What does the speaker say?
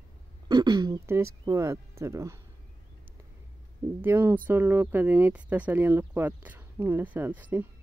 3, 4. De un solo cadeneta está saliendo 4 enlazados, ¿sí?